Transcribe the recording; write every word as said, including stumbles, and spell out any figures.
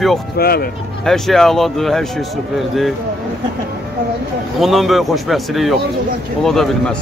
Yoxdur. Bəli. Hər şey əladır, hər şey superdir. Bundan böyük xoşbəxtçilik yoxdur. Ola da bilməz.